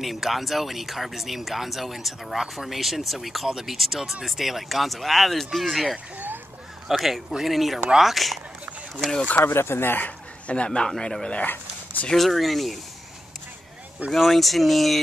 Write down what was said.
Named Gonzo, and he carved his name Gonzo into the rock formation, so we call the beach still to this day like Gonzo. Ah, there's bees here. Okay, we're gonna need a rock. We're gonna go carve it up in there, in that mountain right over there. So here's what we're gonna need. We're going to need